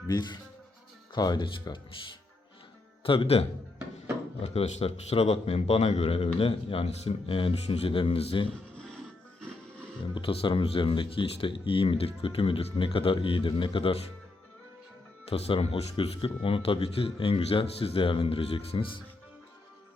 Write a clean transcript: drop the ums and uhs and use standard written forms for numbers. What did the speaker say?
Bir kaide çıkartmış. Tabi de arkadaşlar, kusura bakmayın, bana göre öyle. Yani sizin düşüncelerinizi bu tasarım üzerindeki işte iyi midir, kötü müdür, ne kadar iyidir, ne kadar tasarım hoş gözükür, onu tabii ki en güzel siz değerlendireceksiniz.